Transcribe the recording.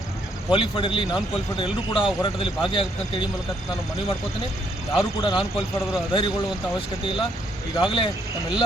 Qualified ಇರಲಿ, ನಾನ್ qualified ಎಲ್ಲರೂ ಕೂಡ ಆ ಹೋರಾಟದಲ್ಲಿ ಭಾಗಿಯಾಗಬೇಕಂತೇಳಿ ಮೂಲಕ ನಾನು ಮನವಿ ಮಾಡ್ಕೋತೀನಿ. ಯಾರು ಕೂಡ ನಾನ್ ಕ್ವಾಲಿಫೈಡ್ ಅವರು ಅಧೈರ್ಯಗೊಳ್ಳುವಂಥ ಅವಶ್ಯಕತೆ ಇಲ್ಲ. ಈಗಾಗಲೇ ನಮ್ಮೆಲ್ಲ.